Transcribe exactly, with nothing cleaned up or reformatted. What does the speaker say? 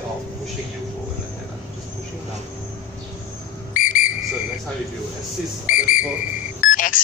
Of pushing you forward like that, uh, just pushing down. So next time if you assist other people. X.